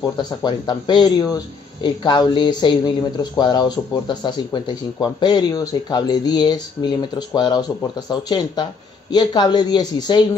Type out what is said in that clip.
Soporta hasta 40 amperios, el cable 6 milímetros cuadrados soporta hasta 55 amperios, el cable 10 milímetros cuadrados soporta hasta 80 y el cable 16